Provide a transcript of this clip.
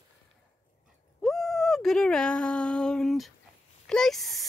Ooh, good around. Place.